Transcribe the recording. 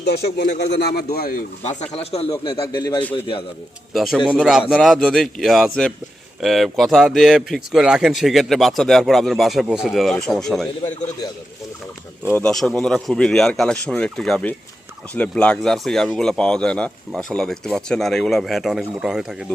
দর্শক মনে করে যে না, আমার বাচ্চা খালাস করার লোক নেই, তাকে ডেলিভারি করে দেওয়া যাবে। দর্শক বন্ধুরা, আপনারা যদি আছে কথা দিয়ে ফিক্স করে রাখেন, সেক্ষেত্রে বাচ্চা দেওয়ার পর আপনার বাসায় পৌঁছে দেওয়া যাবে, সমস্যা নাই। ডেলিভারি করে দেওয়া যাবে, কোনো সমস্যা নেই। তো দর্শক বন্ধুরা, খুবই রেয়ার কালেকশনের একটি গাবি। আসলে ব্ল্যাক জার্সি গাবিগুলো পাওয়া যায় না, মাশাআল্লাহ দেখতে পাচ্ছেন। আর এগুলা ভ্যাট অনেক মোটা হয়ে থাকে।